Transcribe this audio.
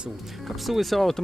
Kapsuły są.